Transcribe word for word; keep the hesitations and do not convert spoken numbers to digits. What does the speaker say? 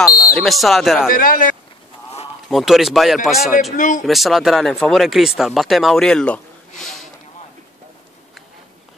Rimessa laterale. Montori sbaglia il passaggio. Rimessa laterale in favore Cristal, batte Mauriello.